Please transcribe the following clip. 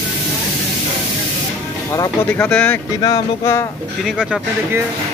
और आपको दिखाते हैं कितना हम लोग का चीनी का चटनी देखिए।